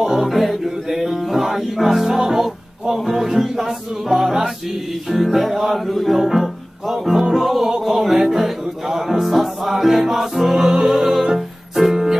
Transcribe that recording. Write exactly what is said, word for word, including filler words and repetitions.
ゲルで祝いましょう。この日が素晴らしい日であるよう、心を込めて歌を捧げます。